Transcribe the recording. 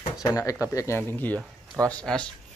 Sena X tapi X yang tinggi ya. Rush S.